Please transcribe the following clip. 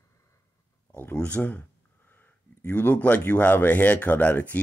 A loser? You look like you have a haircut at a tea